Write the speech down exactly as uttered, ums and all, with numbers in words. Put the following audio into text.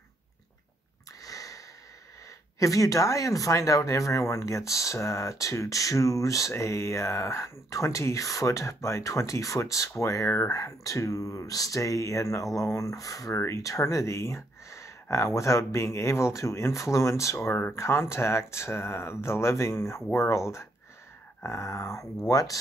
If you die and find out everyone gets uh, to choose a uh, twenty foot by twenty foot square to stay in alone for eternity, uh, without being able to influence or contact uh, the living world, uh, what